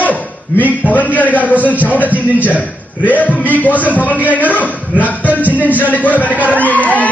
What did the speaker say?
మీ పవన్ కళ్యాణ్ గారి కోసం చెమట చిందించారు. రేపు మీకోసం పవన్ కళ్యాణ్ గారు రక్తం చిందించడానికి కూడా వెనకాడరని.